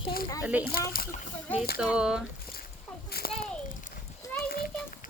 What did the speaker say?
Dali. Dito.